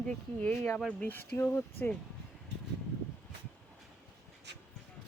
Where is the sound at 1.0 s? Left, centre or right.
Left.